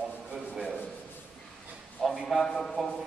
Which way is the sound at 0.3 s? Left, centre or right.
Centre.